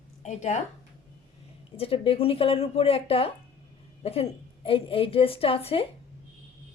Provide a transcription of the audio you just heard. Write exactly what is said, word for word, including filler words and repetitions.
এটা যেটা বেগুনি কালারের উপরে একটা দেখেন, এই এই ড্রেসটা আছে।